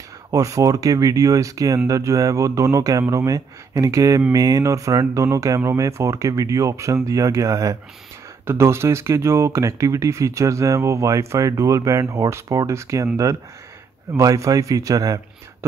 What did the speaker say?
और 4K video इसके अंदर जो है वो दोनों कैमरों में, यानी कि मेन और फ्रंट दोनों कैमरों में 4K video option दिया गया है। तो दोस्तों, इसके जो कनेक्टिविटी फीचर्स हैं वो wifi, dual band, hotspot इसके अंदर वाईफाई फीचर है। तो।